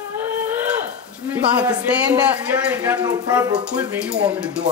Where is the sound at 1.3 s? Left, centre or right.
Centre.